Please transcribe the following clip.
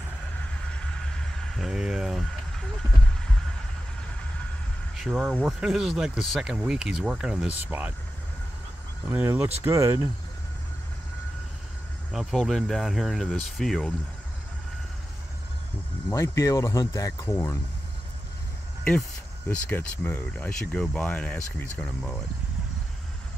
They sure are working. This is like the second week he's working on this spot. I mean, it looks good. I pulled in down here into this field. Might be able to hunt that corn if this gets mowed. I should go by and ask if he's going to mow it.